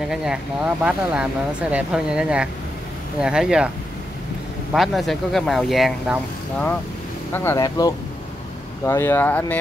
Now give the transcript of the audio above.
Cả nhà. Đó, bát nó làm là nó sẽ đẹp hơn nha cả nhà. Cả nhà thấy chưa? Bát nó sẽ có cái màu vàng đồng đó, rất là đẹp luôn. Rồi anh em.